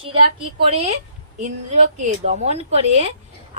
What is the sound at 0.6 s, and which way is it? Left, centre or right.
A woman's voice, centre.